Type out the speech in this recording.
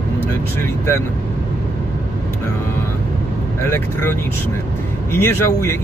czyli ten elektroniczny. I nie żałuję.